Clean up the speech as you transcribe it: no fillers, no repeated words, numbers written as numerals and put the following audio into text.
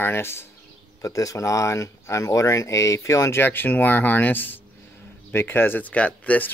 Harness. Put this one on. I'm ordering a fuel injection wire harness because it's got this